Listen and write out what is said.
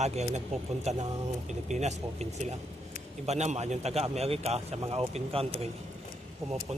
Vlogger nagpupunta ng Pilipinas, open sila. Iba naman yung taga-Amerika sa mga open country, pumupunta.